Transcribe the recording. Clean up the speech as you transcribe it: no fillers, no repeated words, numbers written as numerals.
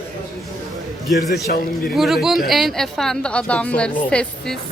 Gerizekalının birine denk geldim. Grubun en efendi adamları, Zorlu oldu. sessiz.